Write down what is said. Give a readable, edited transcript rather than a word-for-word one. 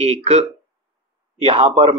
एक। यहाँ पर।